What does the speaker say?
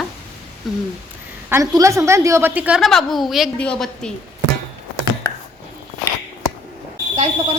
आणि तुला सांगता ना, दिवाबत्ती कर ना बाबू, एक दिवाबत्ती. काहीच लोकांना.